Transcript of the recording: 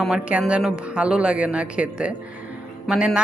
আমার কেন যেন ভালো লাগে না খেতে, মানে না।